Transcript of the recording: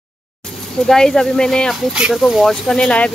तो गाइज अभी मैंने अपने स्कूटर को वॉश करने लाया।